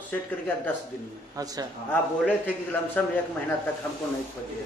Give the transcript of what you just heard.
Set कर गया 10 दिन में। अच्छा। आप बोले थे कि लमसम 1 महीना तक हमको नहीं खोजिए।